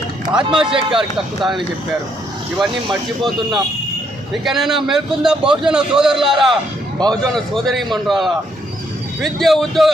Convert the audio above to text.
ఫాతిమా షేక్ గారికి దక్కుతాయని చెప్పారు. ఇవన్నీ మర్చిపోతున్నాం. ఇకనైనా మేల్కుందా బహుజన సోదరులారా, బహుజన సోదరీమణులారా. విద్య ఉద్యోగ.